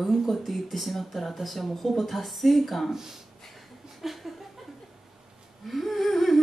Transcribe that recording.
うんこって言ってしまったら、私はもうほぼ達成感。